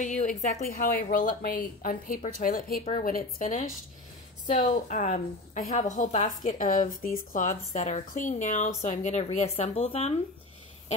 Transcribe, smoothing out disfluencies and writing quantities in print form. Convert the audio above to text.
You exactly how I roll up my unpaper toilet paper when it's finished. So I have a whole basket of these cloths that are clean now, so I'm going to reassemble them.